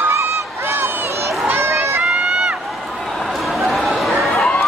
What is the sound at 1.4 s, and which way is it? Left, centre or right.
Crowd, right.